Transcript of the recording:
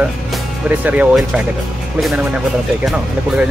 ഒരു ചെറിയ oil packet, കുളിക്കുന്നതിന് മുന്നേ നമുക്ക് തേക്കാനോ അല്ലെങ്കിൽ കുളി കഴിഞ്ഞ്.